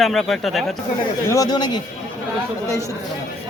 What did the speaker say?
আমরা কয়েকটা দেখাচ্ছি। ধন্যবাদ দেবো নাকি? 2300।